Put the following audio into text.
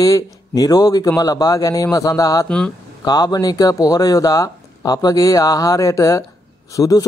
නිරෝගීකම ලබා ගැනීම සඳහාත් කාබනික පොහොර යොදා අපගේ ආහාරයට සුදුසු.